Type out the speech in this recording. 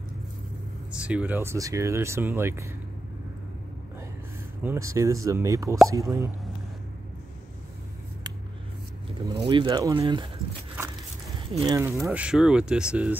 Let's see what else is here. There's some, like, I want to say this is a maple seedling. I think I'm gonna leave that one in. And I'm not sure what this is.